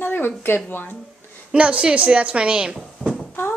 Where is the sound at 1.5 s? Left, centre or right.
Right.